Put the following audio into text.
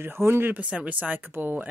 100% recyclable.